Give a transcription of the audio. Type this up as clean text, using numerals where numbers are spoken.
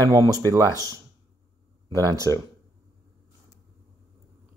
N1 must be less than N2.